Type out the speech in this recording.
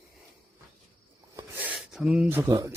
산운서가.